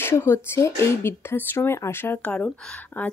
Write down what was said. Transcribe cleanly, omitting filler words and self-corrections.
হচ্ছে এই বৃদ্ধাশ্রমে আসার কারণ।